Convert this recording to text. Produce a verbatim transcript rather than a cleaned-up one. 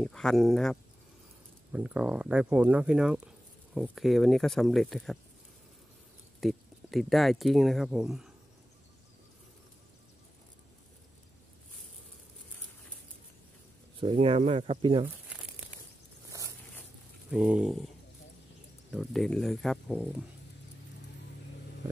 พันนะครับ มันก็ได้ผลเนาะพี่น้อง โอเควันนี้ก็สำเร็จนะครับ ติดติดได้จริงนะครับผม สวยงามมากครับพี่น้อง นี่ โดดเด่นเลยครับผม